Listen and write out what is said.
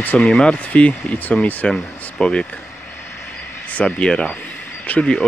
Co mnie martwi i co mi sen z powiek zabiera, czyli o